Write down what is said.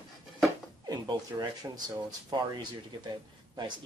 in both directions, so it's far easier to get that nice